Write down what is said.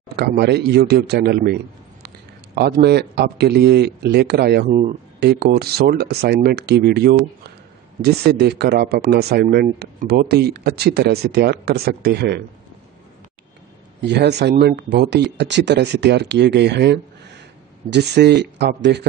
आपका हमारे YouTube channel में। आज मैं आपके लिए लेकर आया हूं एक और सोल्ड असाइनमेंट की वीडियो, जिससे देखकर आप अपना असाइनमेंट बहुत ही अच्छी तरह से तैयार कर सकते हैं। यह असाइनमेंट बहुत ही अच्छी तरह से तैयार किए गए हैं, जिससे आप देखकर।